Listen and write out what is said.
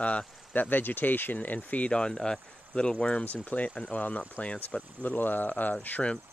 that vegetation and feed on little worms and plant, well, not plants, but little shrimp.